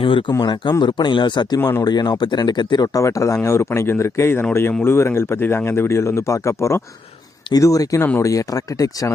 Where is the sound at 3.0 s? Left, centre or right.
Left.